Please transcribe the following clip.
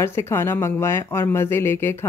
से खाना मंगवाएं और मज़े लेके खाएं।